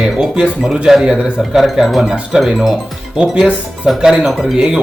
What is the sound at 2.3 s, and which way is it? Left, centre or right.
Speech, centre.